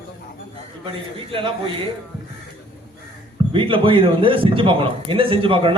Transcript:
இப்போ நீங்க வீட்டுல போய் இதை வந்து செஞ்சு பார்க்கணும். என்ன செஞ்சு பார்க்கணும்னா,